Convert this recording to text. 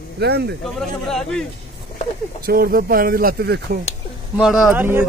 रहन दे। कमरा शमरा है कोई? छोड़ दो, पानी दी लत वेखो, माड़ा आदमी है।